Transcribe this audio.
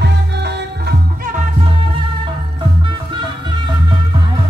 (no speech)